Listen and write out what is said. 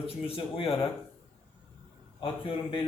Ölçümüze uyarak atıyorum belli.